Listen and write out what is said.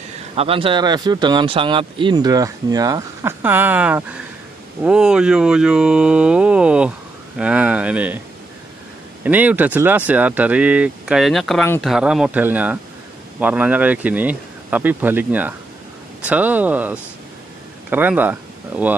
Akan saya review dengan sangat indahnya. Wuyu wuyu. Nah, ini udah jelas ya, dari kayaknya kerang darah modelnya. Warnanya kayak gini, tapi baliknya. Ces. Keren tak? Wah.